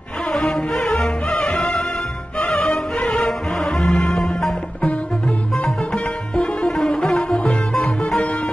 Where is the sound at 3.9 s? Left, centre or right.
Left.